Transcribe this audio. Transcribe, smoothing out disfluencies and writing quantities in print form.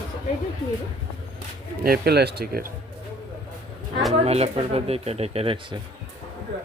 এই প্লাস্টিকের ময়লা পড়বে দেখে ঢেকে রাখছে।